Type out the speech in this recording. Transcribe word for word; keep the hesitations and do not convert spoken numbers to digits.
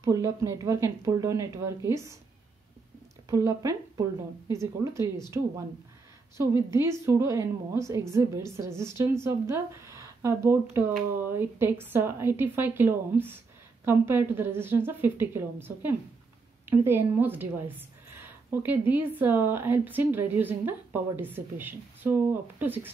Pull up network and pull down network is pull up and pull down is equal to three is to one. So with these pseudo N M O S exhibits resistance of the about uh, it takes uh, eighty-five kilo ohms compared to the resistance of fifty kilo ohms, okay, with the N M O S device. Okay, these uh, helps in reducing the power dissipation. So up to sixty.